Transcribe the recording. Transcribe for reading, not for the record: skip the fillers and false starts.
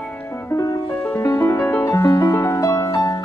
(no speech)